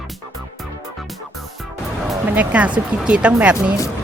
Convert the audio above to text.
บรรยากาศสุกิจิต้องแบบนี้